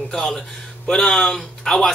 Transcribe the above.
Call it. But I watch.